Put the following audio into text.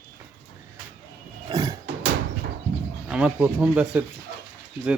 আমার প্রথম ব্যাচের যে।